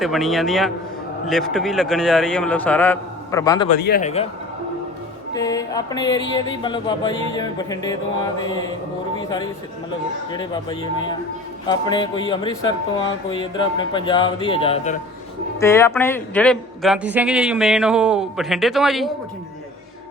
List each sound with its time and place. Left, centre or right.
0.0 s a man's voice: centre
3.7 s a man's voice: left
5.3 s music: centre
15.6 s a man's voice: centre